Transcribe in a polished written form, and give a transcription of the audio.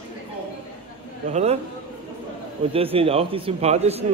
Johanna? Und das sind auch die sympathischsten.